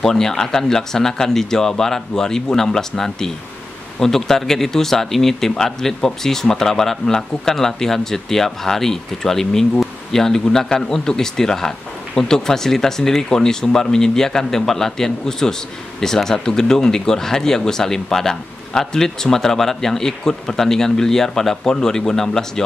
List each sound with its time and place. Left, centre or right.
0.0 s speech: centre